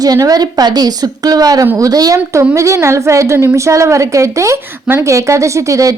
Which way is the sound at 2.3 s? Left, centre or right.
Right.